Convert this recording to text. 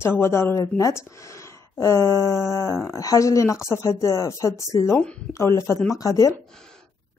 حتى هو ضروري البنات. الحاجة اللي ناقصه في هاد السلو اولا في هاد المقادير.